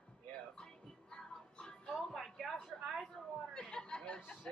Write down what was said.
Yeah. Oh my gosh, her eyes are watering. No.